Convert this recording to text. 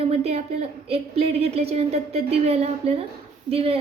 मध्ये आपल्याला एक प्लेट घेतल्याच्या नंतर त्या दिव्याला आपल्याला दिव्या.